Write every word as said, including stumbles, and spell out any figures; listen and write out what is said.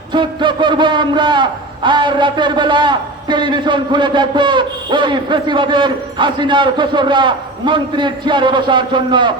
যুদ্ধ করব আমরা। আর রাতের বেলা টেলিভিশন খুলে দেখবো ওই ফেসিবাদের হাসিনার দোসররা মন্ত্রীর চেয়ারে বসার জন্য।